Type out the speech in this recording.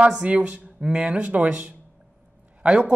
Vazios, menos 2. Aí eu